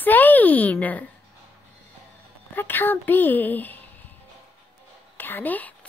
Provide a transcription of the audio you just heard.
Insane! That can't be. Can it?